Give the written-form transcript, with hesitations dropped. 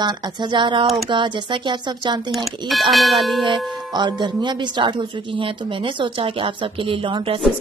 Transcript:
अच्छा जा रहा होगा। जैसा कि आप सब जानते हैं कि ईद आने वाली है और गर्मियां भी स्टार्ट हो चुकी हैं, तो मैंने सोचा कि आप सबके लिए लॉन्ग ड्रेसेस।